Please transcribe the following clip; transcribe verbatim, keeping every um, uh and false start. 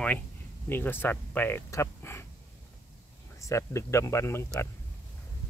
อย นี่ก็สัตว์แปลกครับ สัตว์ดึกดำบรรพ์เหมือนกัน